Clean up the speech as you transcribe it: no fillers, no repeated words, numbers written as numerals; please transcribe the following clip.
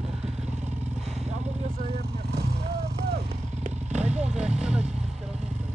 Ja mówię, że jebnie. Najgorzej jak przeleci przez kierownicę.